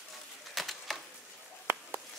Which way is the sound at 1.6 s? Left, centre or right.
Right.